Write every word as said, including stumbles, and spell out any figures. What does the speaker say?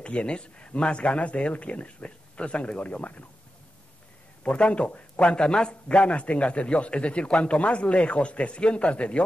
Tienes, más ganas de Él tienes, ¿ves? Esto es San Gregorio Magno. Por tanto, cuanta más ganas tengas de Dios, es decir, cuanto más lejos te sientas de Dios,